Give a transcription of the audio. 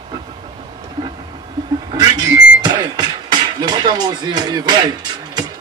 Aí, levanta a mãozinha aí, vai.